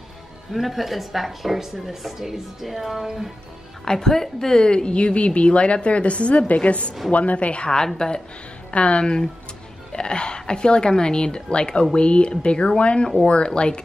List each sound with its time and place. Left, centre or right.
0.5 s a woman's voice: centre
3.8 s a woman's voice: centre
4.6 s a woman's voice: left
8.0 s a woman's voice: left
8.7 s a woman's voice: left
9.0 s a woman's voice: left